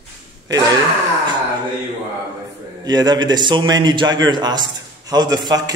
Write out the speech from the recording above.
Hey Davide. Ah, there you are, my friend. Yeah, Davide, so many juggers asked how the fuck